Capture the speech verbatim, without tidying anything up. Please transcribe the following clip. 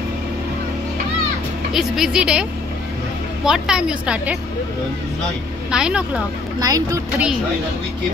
It's busy day. What time you started? Nine. Nine o'clock. Nine to three. We came.